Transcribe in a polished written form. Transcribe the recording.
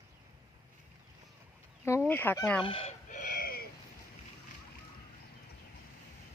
โอ้ ผักงาม